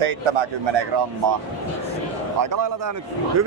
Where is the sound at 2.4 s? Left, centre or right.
Right.